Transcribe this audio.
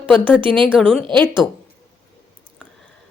पद्धतीने घडून येतो.